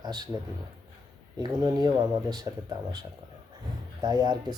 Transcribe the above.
আসলে দিব। এগুলো নিয়েও আমাদের সাথে তামাশা করে। তাই আর কিছু।